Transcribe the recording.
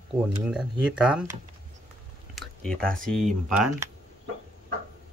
Kuning dan hitam. Kita simpan.